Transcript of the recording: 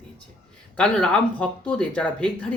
দিয়েছে। কারণ রাম ভক্তদের যারা ভেকধারী।